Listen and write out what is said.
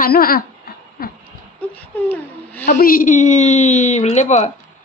Anu ah. Habih, boleh po.